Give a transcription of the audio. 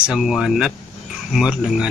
Semua nat mur dengan.